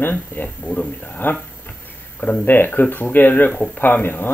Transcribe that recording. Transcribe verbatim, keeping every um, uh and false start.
예, 모릅니다. 그런데 그 두 개를 곱하면.